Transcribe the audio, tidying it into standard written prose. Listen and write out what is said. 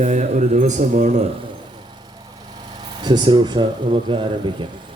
ഒരു ദിവസമാണ്. ശുശ്രൂഷ നമുക്ക് ആരംഭിക്കാം.